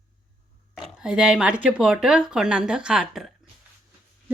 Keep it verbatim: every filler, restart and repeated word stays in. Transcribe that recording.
இதை அடித்து போட்டு கொண்டாந்து காட்டுறேன்.